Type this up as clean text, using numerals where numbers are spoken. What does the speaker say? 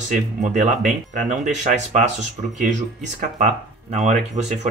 Você modelar bem para não deixar espaços para o queijo escapar na hora que você for